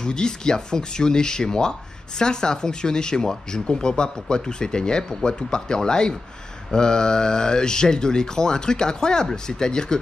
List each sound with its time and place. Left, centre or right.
0.0 s speech: left